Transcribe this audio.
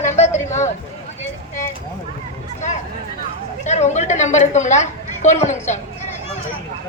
Number தெரியுமா? Sir, உங்கள்கிட்ட number இருக்கும்ல, ஃபோன் பண்ணுங்க சார்.